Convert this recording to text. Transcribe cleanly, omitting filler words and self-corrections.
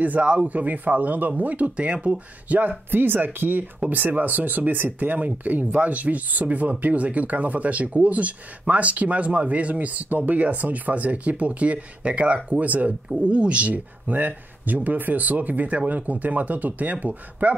Algo que eu vim falando há muito tempo, já fiz aqui observações sobre esse tema em vários vídeos sobre vampiros aqui do canal Fantasticursos, mas que mais uma vez eu me sinto na obrigação de fazer aqui porque é aquela coisa urge, né, de um professor que vem trabalhando com o tema há tanto tempo, para